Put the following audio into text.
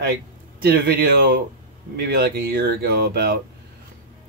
I did a video maybe like a year ago about